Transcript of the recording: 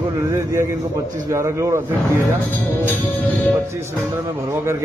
निर्देश दिया कि इनको 25 व्यारक और अतिरिक्त दिए जाए, तो 25 सिलेंडर में भरवा करके।